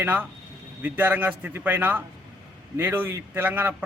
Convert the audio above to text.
విద్యారంగ స్థితిపైన నేడు ఈ తెలంగాణ.